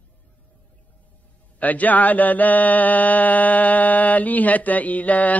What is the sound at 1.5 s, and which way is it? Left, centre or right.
Mantra, left.